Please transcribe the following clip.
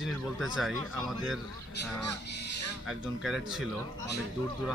জিনিস বলতে চাই, আমাদের একজন ক্যাডেট ছিল, অনেক দূর।